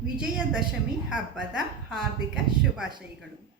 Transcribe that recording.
ವಿಜಯದಶಮಿ ಹಬ್ಬದ ಹಾರ್ದಿಕ ಶುಭಾಶಯಗಳು.